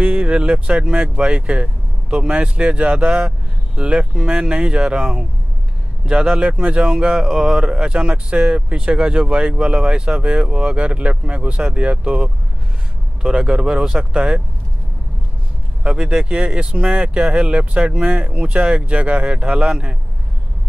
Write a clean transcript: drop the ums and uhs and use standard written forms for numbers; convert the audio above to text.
Left side में एक bike है, तो मैं इसलिए ज़्यादा लेफ़्ट में नहीं जा रहा हूँ। ज़्यादा लेफ़्ट में जाऊँगा और अचानक से पीछे का जो बाइक वाला भाई साहब है वो अगर लेफ़्ट में घुसा दिया तो थोड़ा गड़बड़ हो सकता है। अभी देखिए इसमें क्या है, लेफ़्ट साइड में ऊंचा एक जगह है, ढलान है।